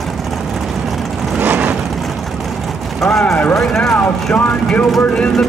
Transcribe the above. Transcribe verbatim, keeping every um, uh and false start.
All right, right now, Sean Gilbert in the